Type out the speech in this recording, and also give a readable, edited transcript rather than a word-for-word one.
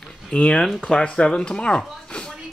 And Class 7 tomorrow.